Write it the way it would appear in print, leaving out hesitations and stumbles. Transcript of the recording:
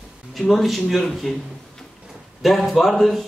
Şimdi onun için diyorum ki dert vardır.